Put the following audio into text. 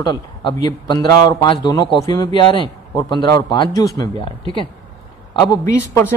Total. अब ये 15 और 5 दोनों कॉफ़ी में भी आ रहे हैं और 15 और 5 जूस में भी आ रहे हैं, ठीक है। अब 20%